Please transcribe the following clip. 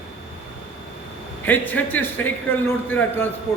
ಹೆಚ್ಚು ಹೆಚ್ಚು ಸ್ಟ್ರೈಕ್ಗಳು ನೋಡ್ತೀರಾ ಟ್ರಾನ್ಸ್ಪೋರ್ಟ್.